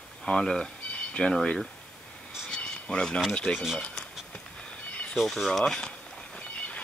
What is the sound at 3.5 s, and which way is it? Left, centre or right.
Speech, centre.